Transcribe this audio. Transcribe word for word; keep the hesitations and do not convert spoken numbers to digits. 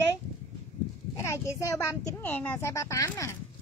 Đi. Cái này chị sale ba mươi chín ngàn nè, size ba mươi tám nè.